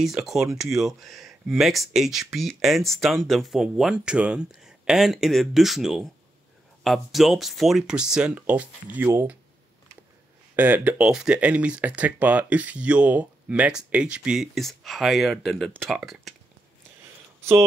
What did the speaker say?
According to your max HP and stun them for one turn, and in additional absorbs 40% of your of the enemy's attack bar if your max HP is higher than the target. So